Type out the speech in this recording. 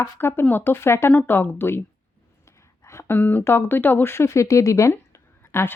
Half কাপের মতো ফেটানো টক দই। টক দইটা অবশ্যই ফেটিয়ে দিবেন। আর